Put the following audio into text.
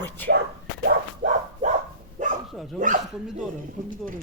Ну що ж, вони ж помідори.